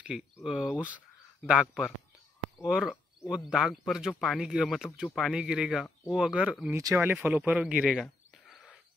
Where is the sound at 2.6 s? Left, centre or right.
Centre.